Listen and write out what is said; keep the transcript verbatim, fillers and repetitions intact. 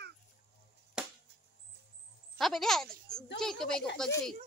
Sabi diha, Jake, kamay ko ka, Jake.